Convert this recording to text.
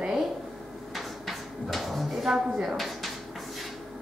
3 Da. Egal cu 0.